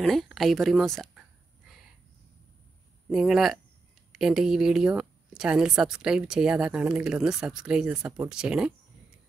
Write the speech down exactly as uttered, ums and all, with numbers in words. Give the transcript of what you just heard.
ആണ് ഐവറി മോസ. നിങ്ങൾ എന്റെ ഈ video channel subscribe ചെയ്യാതെ കാണുന്നെങ്കിലൊന്ന് സബ്സ്ക്രൈബ് ചെയ്ത് സപ്പോർട്ട് ചെയ്യണേ.